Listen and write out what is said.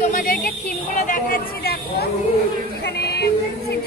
তোমাদেরকে থিমগুলো দেখাচ্ছি, দেখো এখানে।